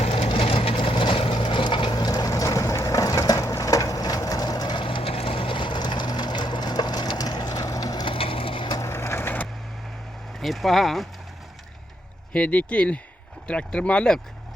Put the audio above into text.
हे पहा, हे देखील ट्रॅक्टर मालक.